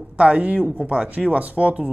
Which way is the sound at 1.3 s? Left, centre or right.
Right.